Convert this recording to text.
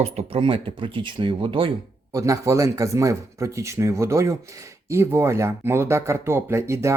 Просто промити протічною водою. Одна хвилинка змив протічною водою. І вуаля! Молода картопля ідеально.